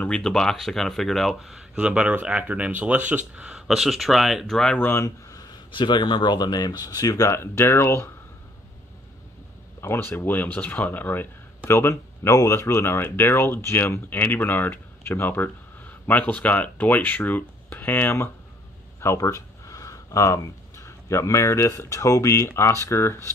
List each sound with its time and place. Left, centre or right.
0.1 s speech: centre
1.8 s speech: centre
3.5 s speech: centre
5.5 s speech: left
9.8 s speech: left
19.1 s speech: left